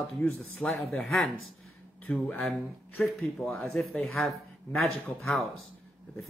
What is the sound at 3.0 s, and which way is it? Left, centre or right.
Speech, centre.